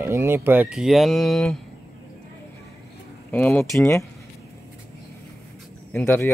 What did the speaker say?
Ini bagian pengemudinya, interior.